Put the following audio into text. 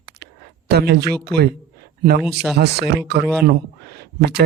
તમે જો કોઈ નવું સાહસ શરૂ કરવાનો વિચાર.